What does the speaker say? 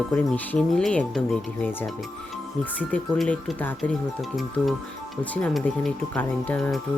করে মিশিয়ে নিলেই একদম রেডি হয়ে যাবে। মিক্সিতে করলে একটু তাড়াতাড়ি হতো, কিন্তু বলছি না আমাদের এখানে একটু কারেন্টটা একটু।